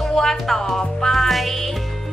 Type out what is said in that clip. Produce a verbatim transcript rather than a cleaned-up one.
ตัวต่อไป